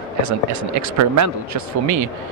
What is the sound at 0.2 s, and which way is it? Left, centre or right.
Speech, right.